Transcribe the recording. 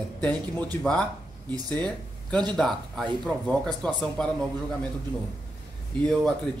Tem que motivar e ser candidato. Aí provoca a situação para novo julgamento de novo. E eu acredito.